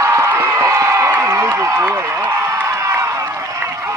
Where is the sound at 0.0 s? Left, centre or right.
Right.